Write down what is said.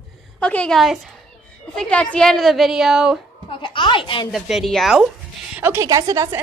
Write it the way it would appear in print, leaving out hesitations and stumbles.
Okay, guys. I think that's the end of the video. Okay, I end the video. Okay, guys, so that's the